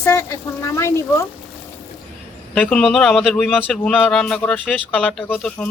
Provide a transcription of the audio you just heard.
এখন নামাই নিব। দেখুন বন্ধুরা, আমাদের রুই মাছের ভুনা রান্না করা শেষ। কালারটা কত সুন্দর।